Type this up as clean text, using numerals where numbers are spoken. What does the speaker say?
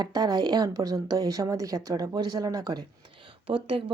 আর তারাই এখন পর্যন্ত এই সমাধি ক্ষেত্রটা পরিচালনা করে। প্রত্যেক।